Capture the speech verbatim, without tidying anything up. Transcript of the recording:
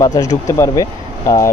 বাতাস ঢুকতে পারবে। আর।